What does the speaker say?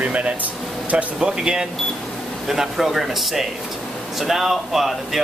Minutes. Touch the book again, then that program is saved. So now the